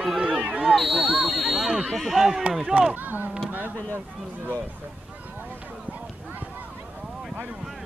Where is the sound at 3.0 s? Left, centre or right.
Right.